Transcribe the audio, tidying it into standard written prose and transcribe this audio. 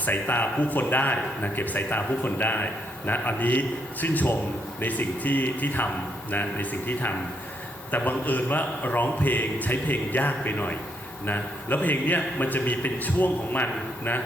สายตาผู้คนได้นะเก็บสายตาผู้คนได้นะอันนี้ชื่นชมในสิ่งที่ทำนะในสิ่งที่ทำ แต่บังเอิญว่าร้องเพลงใช้เพลงยากไปหน่อยนะแล้วเพลงเนี้ยมันจะมีเป็นช่วงของมันนะ